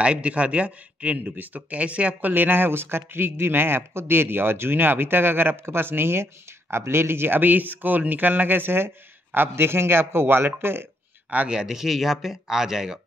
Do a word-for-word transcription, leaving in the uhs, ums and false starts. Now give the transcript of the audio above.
Live दिखा दिया ten rupees. तो कैसे आपको लेना है उसका ट्रिक भी मैं आपको दे दिया। और जुइनो अभी तक अगर आपके पास नहीं है आप ले लीजिए। अभी इसको निकलना कैसे है आप देखेंगे, आपको वॉलेट पे आ गया, देखिए यहाँ पे आ जाएगा।